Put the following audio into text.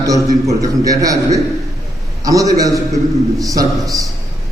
10 দিন পরে যখন ডেটা আসবে, আমাদের balance of payment will be surplus.